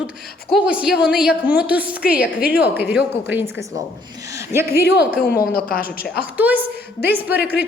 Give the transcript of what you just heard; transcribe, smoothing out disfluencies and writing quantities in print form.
Тут в когось є вони як мотузки, як вірьовки, вірьовка — українське слово, як вірьовки, умовно кажучи, а хтось десь перекричав.